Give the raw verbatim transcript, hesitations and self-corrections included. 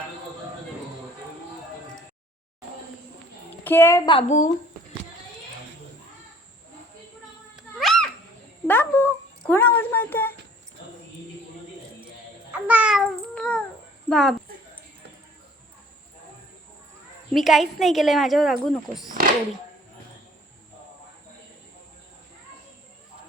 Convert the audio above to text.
खेळ बाबू. बाबू, कोण आवाज मारतोय? बाबू. मी काहीच नाही केलंय, माझ्यावर रागू नकोस थोडी.